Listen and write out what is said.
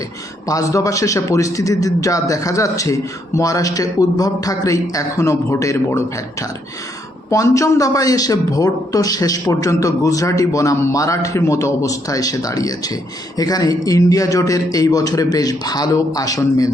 5 দফা শেষে পরিস্থিতিতে যা দেখা যাচ্ছে, মহারাষ্ট্রে উদ্ধব ঠাকরেই এখনও ভোটের বড় ফ্যাক্টর। পঞ্চম দফায় এসে ভোট তো শেষ পর্যন্ত গুজরাটি বনাম মারাঠির মতো অবস্থা এসে দাঁড়িয়েছে। এখানে ইন্ডিয়া জোটের এই বছরে বেশ ভালো আসন মিলছে।